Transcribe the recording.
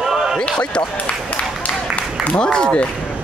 え、入った？マジで？